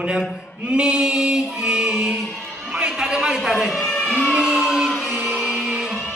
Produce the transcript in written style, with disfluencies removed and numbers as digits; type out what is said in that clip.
Spunem Michi. Mai tare, mai tare. Michi.